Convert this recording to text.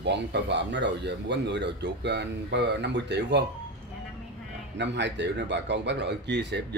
Bọn tội phạm nó đòi mua bán người đòi chuộc 50 triệu phải không? Dạ 52. 52 triệu nên bà con bác lợi chia sẻ.